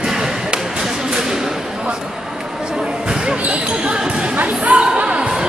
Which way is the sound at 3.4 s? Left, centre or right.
Right.